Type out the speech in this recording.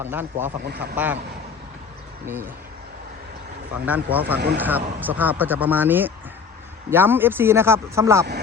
ฝั่งด้านขวาฝั่งคนขับบ้าง นี่ ฝั่งด้านขวาฝั่งคนขับ สภาพก็จะประมาณนี้ ย้ำ FC นะครับสำหรับ